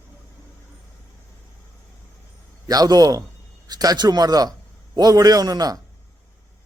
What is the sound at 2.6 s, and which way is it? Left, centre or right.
A man's voice, right.